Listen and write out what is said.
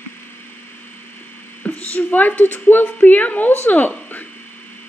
I've survived to 12 p.m. also.